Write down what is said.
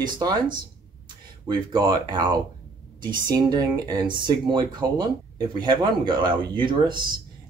Intestines. We've got our descending and sigmoid colon. If we have one, we've got our uterus.